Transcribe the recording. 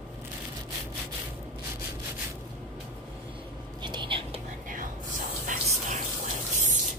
And then I'm done now. So let's start with.